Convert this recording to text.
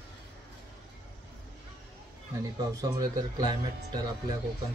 आणि पावसामुळे तर क्लायमेट तर आपल्या कोकण.